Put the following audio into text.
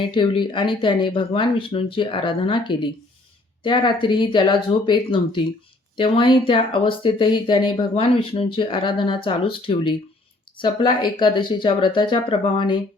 ठेवली आणि त्याने भगवान विष्णूंची आराधना केली. त्या रात्रीही त्याला झोप येत नव्हती. तेव्हाही त्या अवस्थेतही त्याने भगवान विष्णूंची आराधना चालूच ठेवली. सफला एकादशीच्या व्रताच्या प्रभावाने.